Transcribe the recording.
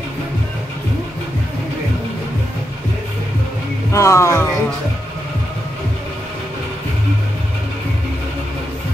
हाँ।